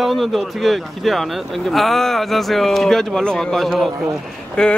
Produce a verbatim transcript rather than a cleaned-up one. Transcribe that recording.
나오는데 어떻게 기대 안 한 게 아, 안녕하세요. 기대하지 말라고 아까 하셔갖고. 그.